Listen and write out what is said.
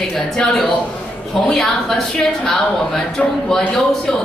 这个交流，弘扬和宣传我们中国优秀。